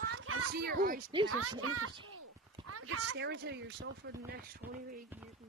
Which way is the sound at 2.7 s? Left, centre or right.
Right.